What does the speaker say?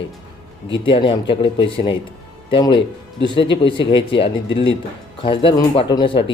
गीते आणि आमच्याकडे पैसे नाहीत, त्यामुळे दुसऱ्याचे पैसे घ्यायचे आणि दिल्लीत खासदार म्हणून पाठवण्यासाठी.